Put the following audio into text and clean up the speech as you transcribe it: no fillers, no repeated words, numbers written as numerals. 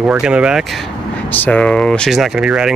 Work in the back, so she's not going to be riding.